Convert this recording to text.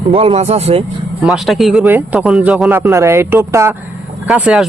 বল মাছ আছে, মাছটা কি করবে তখন যখন আপনারা এই টোপটা কাছে আসবে।